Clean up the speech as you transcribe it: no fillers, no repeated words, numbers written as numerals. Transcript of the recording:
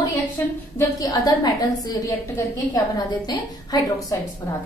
Reaction, जबकि other metals react करके क्या बना देते हैं, हाइड्रोक्साइड्स बना देते हैं।